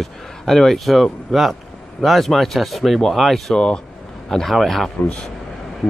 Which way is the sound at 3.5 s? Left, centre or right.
Centre.